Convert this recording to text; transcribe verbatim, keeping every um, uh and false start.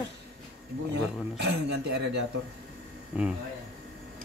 Ibunya ganti air radiator. Hmm.